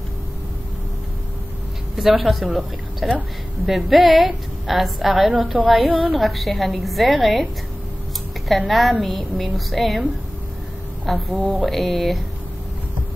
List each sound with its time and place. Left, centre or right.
2.0 s a woman's voice: centre
5.9 s a woman's voice: right
6.1 s a woman's voice: centre
8.5 s a woman's voice: centre
11.1 s a woman's voice: centre